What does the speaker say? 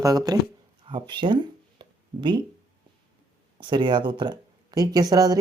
ಆಗುತ್ತೆ ರೀ? Option B ಸರಿಯಾದ ಉತ್ತರ. ಕೈ ಕೆಸರಾದರೆ.